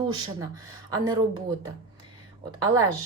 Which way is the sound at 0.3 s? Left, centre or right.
Centre.